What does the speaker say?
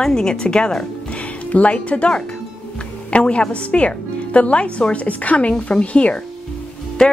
Blending it together, light to dark, and we have a sphere. The light source is coming from here.